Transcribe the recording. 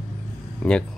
Nhật.